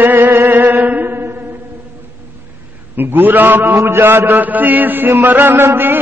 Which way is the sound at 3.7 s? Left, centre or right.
Right.